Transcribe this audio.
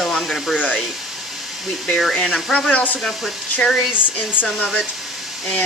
I'm going to brew a wheat beer, and I'm probably also going to put cherries in some of it.